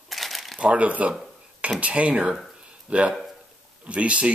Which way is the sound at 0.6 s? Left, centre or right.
Right.